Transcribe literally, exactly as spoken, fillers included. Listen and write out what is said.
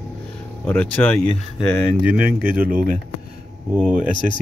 और अच्छा ये है, इंजीनियरिंग के जो लोग हैं वो ऐसे।